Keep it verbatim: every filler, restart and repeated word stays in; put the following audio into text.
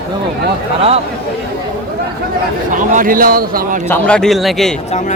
খারাপ, চামড়া ঢিলা, চামড়া ঢিল নাকি? চামড়া।